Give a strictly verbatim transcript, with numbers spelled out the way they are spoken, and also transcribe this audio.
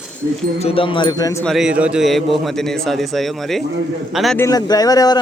చూద్దాం మరి ఫ్రెండ్స్, మరి ఈరోజు ఏ బహుమతిని సాధిస్తాయో. మరి అన్న, దీనిలో డ్రైవర్ ఎవరు?